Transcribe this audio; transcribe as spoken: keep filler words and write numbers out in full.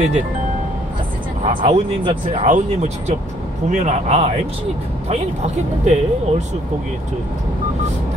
이제 아, 아우님 같은 아우님을 직접 보면 아, 아 엠씨 당연히 받겠는데 얼쑤 거기 저.